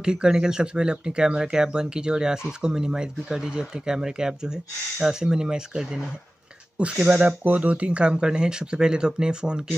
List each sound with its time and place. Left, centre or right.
0.0 s speech: centre